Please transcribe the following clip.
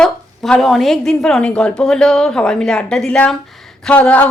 ভালো, অনেক দিন পর অনেক গল্প হলো, সবাই মিলে আড্ডা দিলাম, খাওয়া দাওয়া।